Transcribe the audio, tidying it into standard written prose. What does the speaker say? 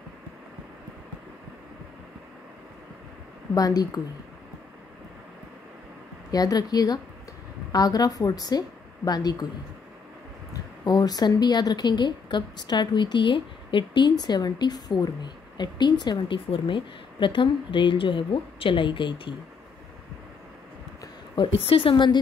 बांदीकुई। याद रखिएगा, आगरा फोर्ट से बांदीकुई। और सन भी याद रखेंगे कब स्टार्ट हुई थी ये, 1874 में। 1874 में प्रथम रेल जो है वो चलाई गई थी। और इससे संबंधित।